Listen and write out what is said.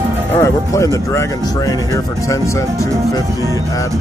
All right, we're playing the Dragon Train here for 10 cent 250 at